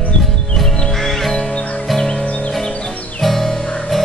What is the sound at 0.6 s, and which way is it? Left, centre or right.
Music, centre.